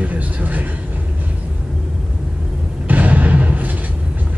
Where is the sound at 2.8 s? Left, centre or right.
Right.